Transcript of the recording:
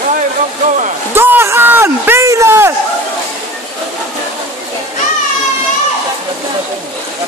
Doorgaan! Benen!